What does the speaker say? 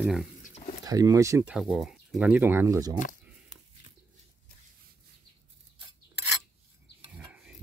그냥 타임머신 타고 순간 이동하는 거죠.